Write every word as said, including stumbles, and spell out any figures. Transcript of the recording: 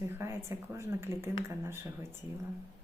Усміхається кожна клітинка нашого тіла.